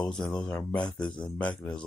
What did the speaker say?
And those are methods and mechanisms.